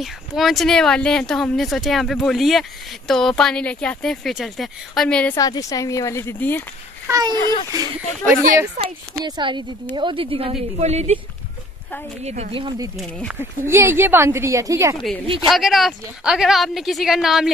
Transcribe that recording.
पहुंचने वाले हैं तो हमने सोचा यहाँ पे बोली है तो पानी लेके आते हैं, फिर चलते हैं। और मेरे साथ इस टाइम ये वाली दीदी है। और ये सारी दीदी है। ओ दीदी कहाँ गई? बोली दी। ये दीदी, हम दीदी नहीं। ये बांदरी है, ठीक है। अगर आपने किसी का नाम।